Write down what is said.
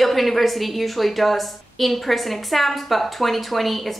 The Open University usually does in-person exams, but 2020 is